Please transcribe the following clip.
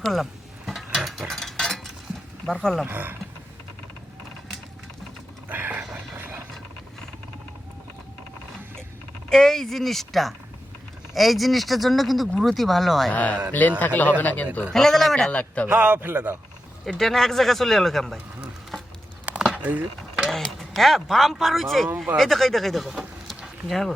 করলাম, বার করলাম। এই জিনিসটার জন্য কিন্তু গুরুতি ভালো হয়। হ্যাঁ, প্লেন থাকলে হবে না কিন্তু। ফেলে দিলাম এটা। খেয়াল রাখতে হবে। হ্যাঁ, ফেলে দাও। এটা না এক জায়গায় চলে গেল কেন ভাই? এই যে। হ্যাঁ, বাম্পার হইছে। বাম্পার। এই দেখো, এই দেখো, এই দেখো। যাবো।